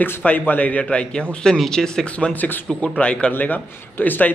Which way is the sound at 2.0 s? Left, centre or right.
Left.